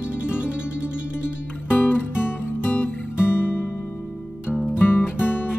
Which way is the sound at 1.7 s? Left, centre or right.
Left.